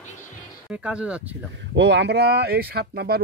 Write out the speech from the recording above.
আমি কাজে যাচ্ছিলাম। ও, আমরা এই 7 নাম্বার।